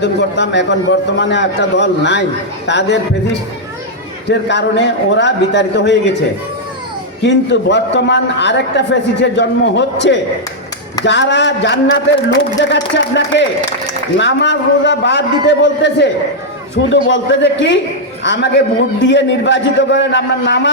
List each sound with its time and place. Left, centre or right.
0.0 s a man's voice: left
4.3 s a man's voice: left
7.2 s a man's voice: left